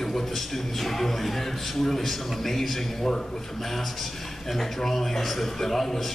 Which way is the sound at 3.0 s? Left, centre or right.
Centre.